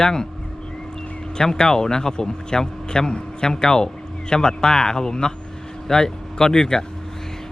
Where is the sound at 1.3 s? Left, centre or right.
Centre.